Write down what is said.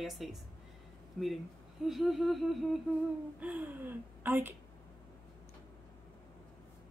6. Miren. Ay,